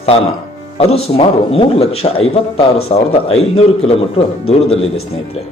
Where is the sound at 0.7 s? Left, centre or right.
Left.